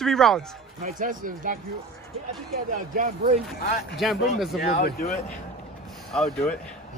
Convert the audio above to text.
3 rounds. Mike Tyson is knock you. I think that John Brink messed up a little bit. I would do it. I would do it.